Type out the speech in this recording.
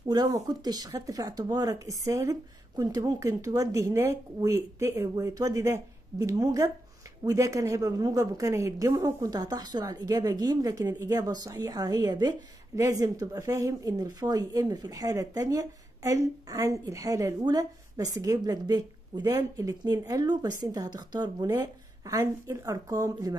ولو ما كنتش خدت في اعتبارك السالب كنت ممكن تودي هناك وتودي ده بالموجب، وده كان هيبقى بالموجب وكان هيتجمعوا، كنت هتحصل على الإجابة ج، لكن الإجابة الصحيحة هي ب. لازم تبقى فاهم إن ال phi M في الحالة التانية قل عن الحالة الأولى، بس جايب لك ب ودال الاتنين قالوا، بس أنت هتختار بناء عن الأرقام اللي معاك.